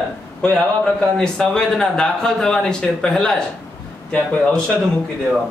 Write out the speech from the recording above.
કોઈ આવા પ્રકારની સંવેદના દાખલ થવાની છે પહેલા જ ત્યાં કોઈ ઔષધ મૂકી દેવામાં.